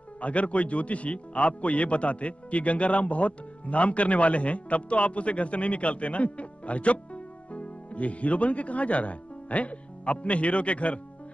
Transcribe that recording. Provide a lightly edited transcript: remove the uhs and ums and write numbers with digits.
अगर कोई ज्योतिषी आपको ये बताते कि गंगाराम बहुत नाम करने वाले हैं, तब तो आप उसे घर से नहीं निकालते ना। अरे चुप, ये हीरो बन के कहाँ जा रहा है, हैं? अपने हीरो के घर।